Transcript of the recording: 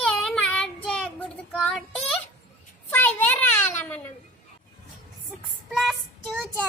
ఏం యాడ్ చేయకూడదు కాబట్టి 5 రాయాలి మనం. 6 + 2.